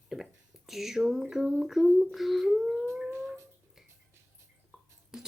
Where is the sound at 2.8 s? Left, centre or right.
Right.